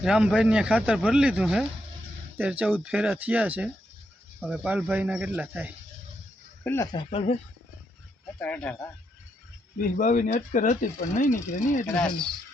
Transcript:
રામભાઈને ખાતર ભરી લીધું છે. 13-14 ફેરા થયા છે. હવે પાલભાઈના કેટલા થાય? કેટલા થાય પાલભાઈ? 20-22ની અટકર હતી પણ નહીં નીકળે નહીં એટલે.